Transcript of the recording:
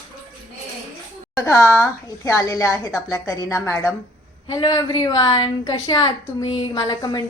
बघा, इथे आलेल्या आहेत आपल्या करीना madam. Hello everyone, कसे आहात तुम्ही? मला कमेंट.